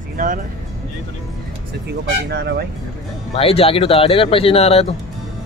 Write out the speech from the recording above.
पसीना आ रहा है, सुखी को पसीना आ रहा भाई। भाई जैकेट उतार दे अगर पसीना आ रहा है तो।